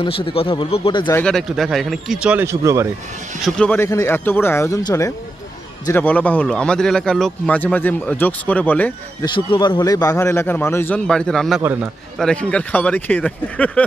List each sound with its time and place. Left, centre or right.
0.0 s speech: left
1.2 s speech: centre
3.4 s speech: centre
9.2 s speech: centre
11.6 s a man's voice: centre
12.2 s speech: centre